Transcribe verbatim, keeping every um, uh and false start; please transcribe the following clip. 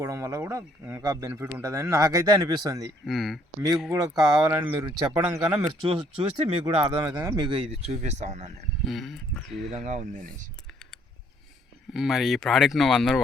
వల్ల కూడా ఇంకా బెనిఫిట్ ఉంటుందని నాకైతే అనిపిస్తుంది. ఉమ్. మీకు కూడా కావాలని మీరు చెప్పడం కన్నా మీరు చూ చూస్తే మీకు కూడా అర్థమవుతుంది. మీకు ఇది చూపిస్తా ఉన్నాను నేను, ఉమ్. ఈ విధంగా ఉంది అనేసి. మరి ఈ ప్రోడక్ట్ను అందరూ.